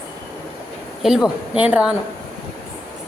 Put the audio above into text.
వెళ్ళిపో, నేను రాను.